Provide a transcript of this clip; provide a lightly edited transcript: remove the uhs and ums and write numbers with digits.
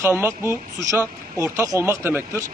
Kalmak bu suça ortak olmak demektir.